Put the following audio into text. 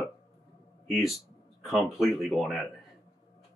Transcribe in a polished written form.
He's completely going at it.